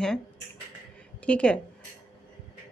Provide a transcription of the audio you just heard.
हैं, ठीक है।